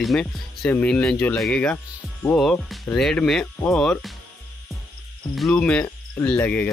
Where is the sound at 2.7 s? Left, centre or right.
Centre.